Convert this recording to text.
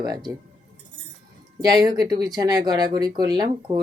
বাজে। যাই হোক, একটু বিছানায় গড়াগড়ি করলাম।